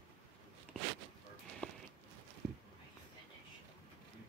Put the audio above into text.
Are you finished?